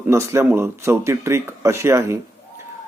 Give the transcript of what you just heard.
नसल्यामुळं चौथी ट्रिक अशी आहे.